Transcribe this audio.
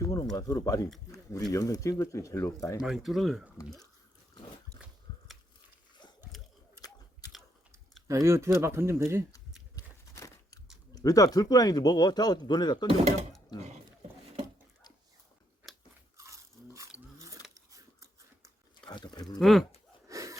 찍어놓은 거야. 서로 말이 우리 영상 찍은 것 중에 제일 높다. 많이 줄어들어요. 야, 이거 뒤에 막 던지면 되지? 여기다 들고양이들 먹어. 저 너네다 던져버려. 응. 아, 나 배부르다. 응.